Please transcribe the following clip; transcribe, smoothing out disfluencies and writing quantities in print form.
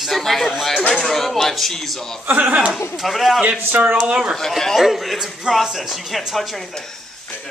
Now my cheese off. Rub it out. You have to start all over. Okay. All over. It's a process. You can't touch anything.